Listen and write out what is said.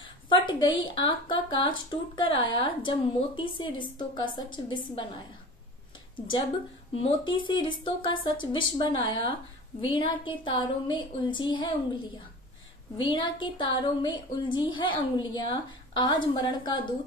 फट गई आंख का कांच टूट कर आया, जब मोती से रिश्तों का सच विष बनाया। जब मोती से रिश्तों का सच विष बनाया, वीणा के तारों में उलझी है उंगलियां, वीणा के तारों में उलझी है उंगलियां, आज मरण का दूत।